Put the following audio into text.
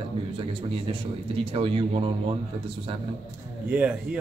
News? I guess when he initially, did he tell you one-on-one that this was happening? Yeah, he.